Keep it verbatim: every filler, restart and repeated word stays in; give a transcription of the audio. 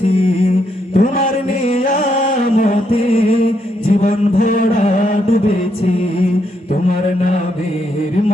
তোমার নিয়ামতে জীবন ভরা ডুবেছি, তোমার নামের।